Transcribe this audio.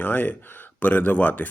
Передавати.